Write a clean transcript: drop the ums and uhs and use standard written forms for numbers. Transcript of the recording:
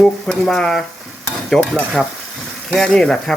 กเพิ่นว่า จบแล้วครับ แค่นี้แหละครับ